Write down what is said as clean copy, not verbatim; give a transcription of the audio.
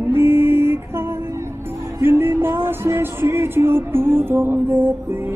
离开，远离那些许久不懂的悲。